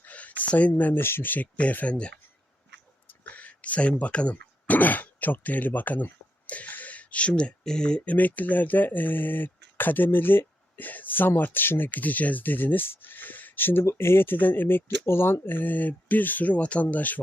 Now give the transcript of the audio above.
Sayın Mehmet Şimşek Beyefendi, Sayın Bakanım, çok değerli bakanım. Şimdi emeklilerde kademeli zam artışına gideceğiz dediniz. Şimdi bu EYT'den emekli olan bir sürü vatandaş var.